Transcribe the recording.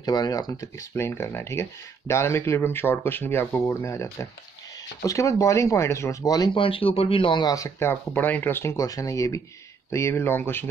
के बारे में आपने तक एक्सप्लेन करना है, ठीक है। Dynamic equilibrium short question भी आपको बोर्ड में आ जाता है। उसके बाद बॉइलिंग पॉइंट है students, boiling points के ऊपर भी लॉन्ग आ सकता है आपको, बड़ा इंटरेस्टिंग क्वेश्चन है ये भी, तो ये भी लॉन्ग क्वेश्चन।